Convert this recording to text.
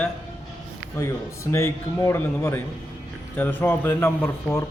അയ്യോ, snake model എന്ന് പറയും. ചില ഷോപ്പിൽ നമ്പർ 4.